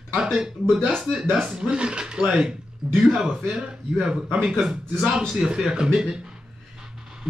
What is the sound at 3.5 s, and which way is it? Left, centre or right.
Speech, right.